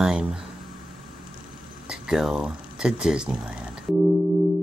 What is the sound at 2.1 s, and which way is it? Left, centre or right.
Speech, centre.